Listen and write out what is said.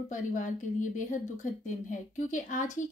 परिवार के लिए बेहद दुखद दिन है, क्योंकि आज ही।